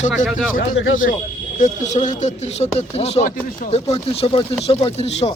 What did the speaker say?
3300, 3300, 3300, 3300, 3500, 3500, 3500।